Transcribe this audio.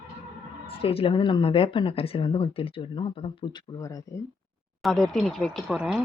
ஸ்டேஜில் வந்து நம்ம வேப்பெண்ணெய் கரைசல் வந்து கொஞ்சம் தெளித்து விடணும். அப்போ தான் பூச்சி புழு வராது. அதை எடுத்து இன்றைக்கி வைக்க போகிறேன்.